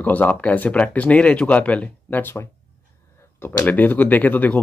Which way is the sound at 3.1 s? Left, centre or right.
Left.